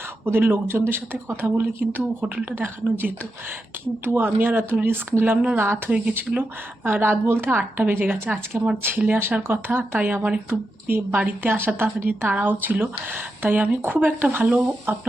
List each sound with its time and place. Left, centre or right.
0.3 s a woman's voice: right
4.0 s speech: right
5.9 s a woman's voice: right